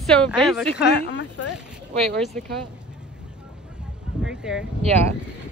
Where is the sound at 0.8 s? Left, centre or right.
Left.